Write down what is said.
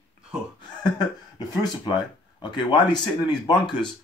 The food supply, okay, while he's sitting in these bunkers,